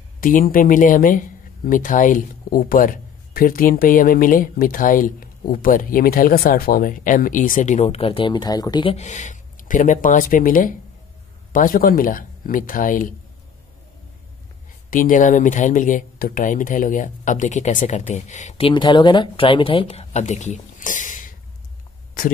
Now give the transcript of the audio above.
3 पे मिले हमें मिथाइल ऊपर, फिर 3 पे ही हमें मिले मिथाइल ऊपर, ये मिथाइल का शॉर्ट फॉर्म है, ME से डिनोट करते हैं मिथाइल को, ठीक है। फिर हमें 5 पे मिले, 5 पे कौन मिला, मिथाइल, 3 जगह में मिथाइल मिल गए तो ट्राई मिथाइल हो गया। अब देखिए कैसे करते हैं, 3 मिथाइल हो गया ना, ट्राई मिथाइल। अब देखिए।